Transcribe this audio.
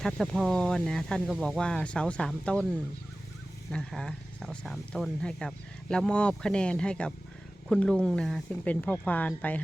ทัศพรนะท่านก็บอกว่าเสาสามต้น นะคะเสาสามต้นให้กับแล้วมอบคะแนนให้กับคุณลุงนะซึ่งเป็นพ่อควานไป